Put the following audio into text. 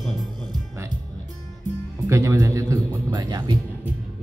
Đấy. Ok, nhưng bây giờ em sẽ thử một cái bài nhạc đi.